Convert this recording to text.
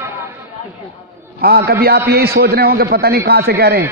हाँ, कभी आप यही सोच रहे हो कि पता नहीं कहाँ से कह रहे हैं।